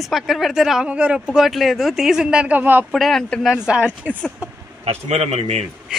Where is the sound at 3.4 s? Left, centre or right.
Centre.